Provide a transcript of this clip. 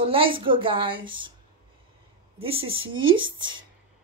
So let's go, guys. This is yeast.